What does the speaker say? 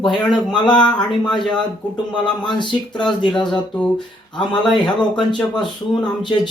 भयानक मला आणि माझ्या कुटुंबाला मानसिक त्रास दिला जातो. आम्हाला ह्या लोकांच्यापासून आमच्या.